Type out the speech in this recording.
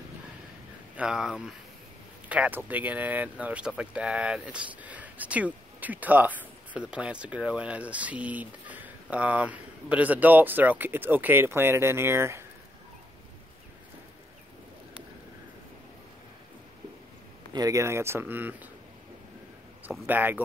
Cats will dig in it and other stuff like that. It's too tough for the plants to grow in as a seed. But as adults, they're okay, it's okay to plant it in here. Yet again, I got something bad going.